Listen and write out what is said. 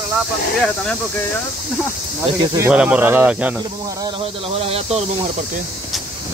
Es que se fue la morralada que anda. Vamos a agarrar las horas de las horas allá, todos los vamos a repartir.